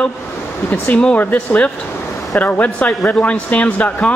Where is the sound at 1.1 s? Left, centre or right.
Left.